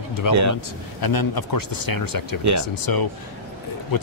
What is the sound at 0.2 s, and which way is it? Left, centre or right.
Speech, left.